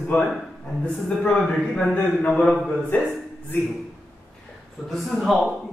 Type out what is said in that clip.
1, and this is the probability when the number of girls is 0. So this is how